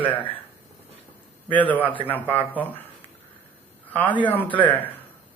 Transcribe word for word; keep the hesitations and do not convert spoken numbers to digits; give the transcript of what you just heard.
வேத வார்த்தை நாம் பார்ப்போம். ஆதியாகமத்தில்.